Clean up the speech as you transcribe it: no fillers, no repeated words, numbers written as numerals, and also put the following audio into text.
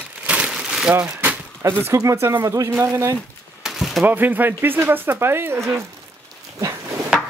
Ja, also das gucken wir uns dann nochmal durch im Nachhinein. Da war auf jeden Fall ein bisschen was dabei. Also.